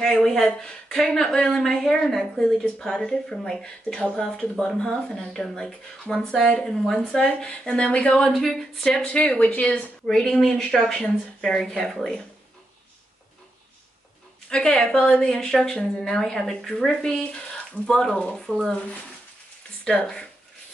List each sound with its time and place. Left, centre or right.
0.0 s speech: centre
7.2 s speech: left
8.2 s speech: centre; by 9.8 s left
10.0 s speech: centre
14.5 s speech: centre
18.5 s speech: right
19.8 s speech: centre